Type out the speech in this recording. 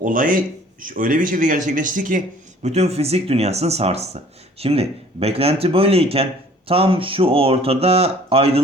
Olayı öyle bir şekilde gerçekleşti ki bütün fizik dünyasını sarstı. Şimdi beklenti böyleyken tam şu ortada aydınlık.